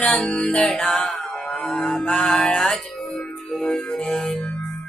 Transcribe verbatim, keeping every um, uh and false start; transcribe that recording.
नंदना बाळा जो जो रे.